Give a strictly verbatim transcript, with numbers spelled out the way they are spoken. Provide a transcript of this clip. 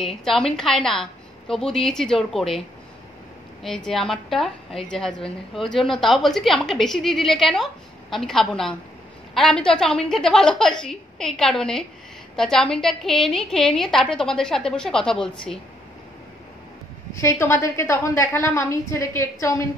Chowmein খায় না, তবু দিয়েছি জোর করে। এই যে আমারটা, এই যে হাজব্যান্ডের, ওই জন্য তাও বলছে কি আমাকে বেশি দিয়ে দিলে কেন, আমি খাবো না। আর আমি তো চাউমিন খেতে ভালোবাসি এই কারণে। তা চাউমিনটা খেয়ে নিই, খেয়ে নিয়ে তারপরে তোমাদের সাথে বসে কথা বলছি। সেই তোমাদেরকে তখন দেখালাম আমি ছেলেকে এগ চাউমিন।